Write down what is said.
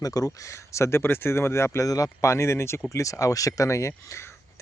करू. सध्या परिस्थितीमध्ये आपल्याला पाणी देण्याची कुठलीच आवश्यकता नाही आहे.